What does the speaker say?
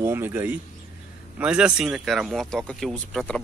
Ômega aí. Mas é assim, né, cara? A motoca que eu uso pra trabalhar.